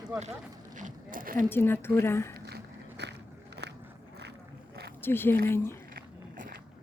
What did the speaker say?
Tam gdzie natura, gdzie zieleń.